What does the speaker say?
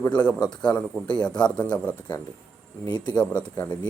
బిడ్డలుగా బ్రతకాలనుకుంటే యథార్థంగా బ్రతకండి, నీతిగా బ్రతకండి.